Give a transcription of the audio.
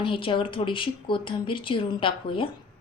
ह्याच्यावर थोडीशी कोथिंबीर चिरून टाकूया.